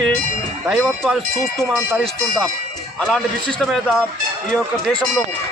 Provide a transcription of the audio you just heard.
దైవత్వాన్ని చూస్తూ మనం తరిస్తుంటాం. అలాంటి విశిష్టమైన ఈ యొక్క దేశంలో.